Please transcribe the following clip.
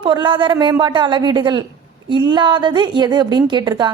பொருளாதார மேம்பாட்டு அளவீடுகள் இல்லாதது எது அப்படின்னு கேட்டிருக்காங்க.